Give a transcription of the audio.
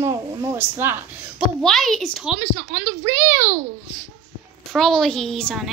No, it's that. But why is Thomas not on the rails? Probably he's an